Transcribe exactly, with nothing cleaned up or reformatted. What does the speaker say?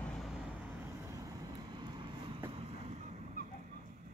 (no speech)